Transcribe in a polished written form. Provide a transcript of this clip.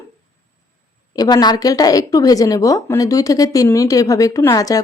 এবার নারকেলটা একটু ভেজে নেব, মানে 2 থেকে 3 মিনিট এভাবে একটু নাড়াচাড়া।